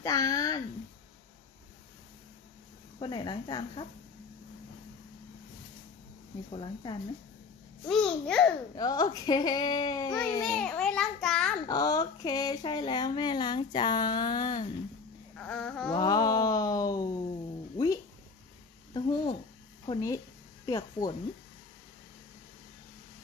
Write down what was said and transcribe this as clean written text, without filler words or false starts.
จาน คนไหนล้างจานครับ มีคนล้างจานไหม มีหนึ่ง โอเค ไม่ล้างจาน โอเค ใช่แล้วแม่ล้างจาน ว้าววิเต้าหู้คนนี้เปียกฝน